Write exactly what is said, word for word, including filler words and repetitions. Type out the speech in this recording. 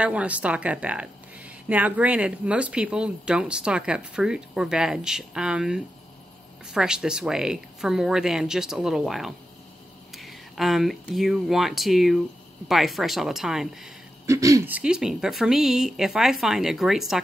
I want to stock up at. Now, granted, most people don't stock up fruit or veg um, fresh this way for more than just a little while. Um, you want to buy fresh all the time. Excuse me. But for me, if I find a great stock